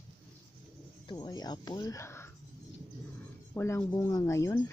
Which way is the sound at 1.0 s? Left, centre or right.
Centre.